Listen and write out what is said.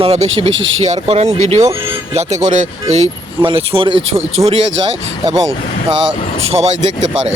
আপনারা বেশি বেশি শেয়ার করেন ভিডিও, যাতে করে এই মানে ছড়িয়ে যায় এবং সবাই দেখতে পারে।